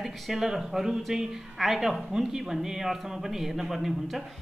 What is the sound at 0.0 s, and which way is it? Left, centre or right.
A woman's voice, centre.